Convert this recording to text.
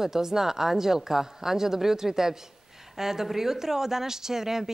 To zna Anđelka. Anđo, dobro jutro i tebi. Dobro jutro. Danas će vreme